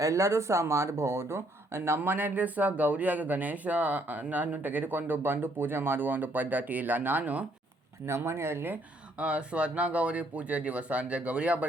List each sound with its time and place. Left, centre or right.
0.0 s speech: right; by 7.4 s centre
8.0 s speech: right
9.1 s speech: centre